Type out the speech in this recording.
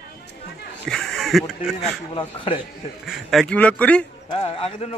প্রত্যেকদিন একই ব্লগ করে। একই ব্লগ করি? হ্যাঁ, আগের দিন।